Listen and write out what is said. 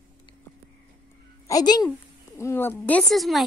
I think, well, this is my